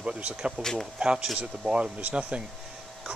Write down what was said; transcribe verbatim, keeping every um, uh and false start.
But there's a couple little patches at the bottom. There's nothing.